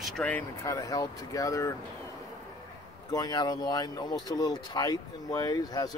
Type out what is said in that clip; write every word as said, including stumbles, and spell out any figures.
Strained and kind of held together and going out on the line almost a little tight in ways. Hasn't.